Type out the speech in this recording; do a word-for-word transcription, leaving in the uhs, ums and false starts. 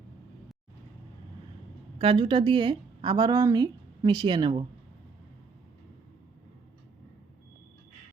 কাজুটা দিয়ে আবারও আমি মিশিয়ে নেব।